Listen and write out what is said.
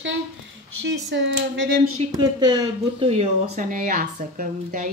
Și să vedem și cât gutui o să ne iasă, că de aici.